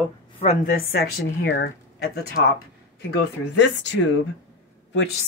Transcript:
From this section here at the top can go through this tube, which